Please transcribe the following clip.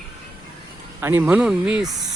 आणि म्हणून मी.